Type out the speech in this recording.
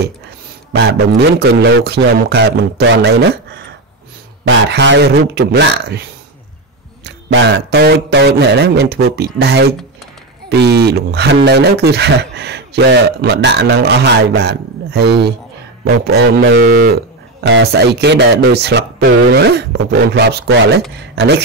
បាទបើមានក៏លោកខ្ញុំកើតមិនទាន់អីណាបាទហើយរូបចម្លាក់បាទតូចតូចនេះណាមានធ្វើពីដែកពីលង្ហិនអីហ្នឹងគឺថាជាមកដាក់ហ្នឹងអស់ហើយបាទហើយបងប្អូនមើលស្អីគេដែលដូចស្លឹកពោណាបងប្អូនធ្លាប់ស្គាល់ទេអានេះ។